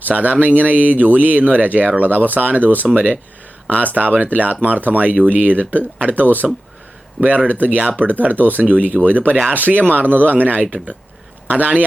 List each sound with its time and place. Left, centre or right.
0.0 s speech: right